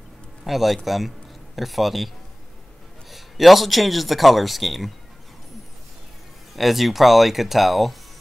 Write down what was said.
I like them. They're funny. It also changes the color scheme, as you probably could tell.